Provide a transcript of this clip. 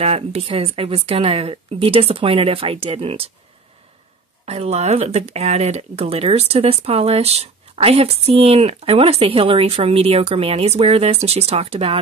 Up because I was gonna be disappointed if I didn't. I love the added glitters to this polish. I have seen, I want to say Hillary from Mediocre Manis wear this, and she's talked about